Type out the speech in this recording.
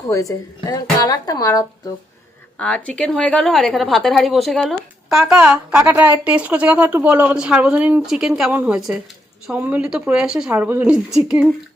হয়েছে, কালারটা মারাত্মক। আর চিকেন হয়ে গেল, আর এখানে ভাতের হাঁড়ি বসে গেল। কাকাটা টেস্ট করছে। কাকা একটু বলো আমাদের সার্বজনীন চিকেন কেমন হয়েছে? সম্মিলিত প্রয়াসে সার্বজনীন চিকেন।